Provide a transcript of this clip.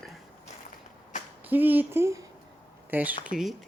Квіти, теж квіти.